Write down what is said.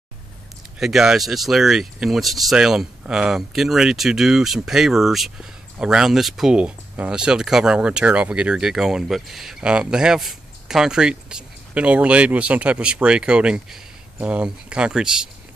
Hey guys, it's Larry in Winston-Salem, getting ready to do some pavers around this pool. I still have the cover on. We're going to tear it off. We'll get here and get going. But they have concrete, it's been overlaid with some type of spray coating. Concrete's